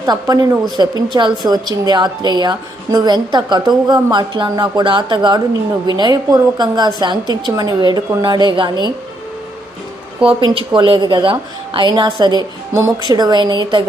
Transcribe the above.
తప్పని నువ్వు శపించాల్సి వచ్చింది ఆత్రేయ. నువ్వెంత కటువుగా మాట్లాడినా కూడా అతగాడు నిన్ను వినయపూర్వకంగా శాంతించమని వేడుకున్నాడే గాని కోపించుకోలేదు కదా. అయినా సరే ముముక్షుడవైన.